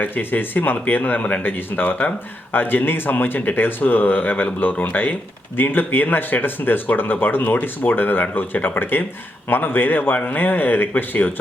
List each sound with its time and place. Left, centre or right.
0.0 s speech: left